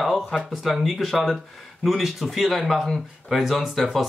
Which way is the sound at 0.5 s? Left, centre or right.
Centre.